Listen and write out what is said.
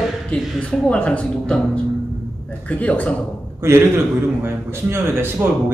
이렇게 성공할 가능성이 높다는 거죠. 네, 그게 역상사고입니다. 그 예를 들어 뭐 이런 건가요? 뭐 10년 후에 내가 10억을.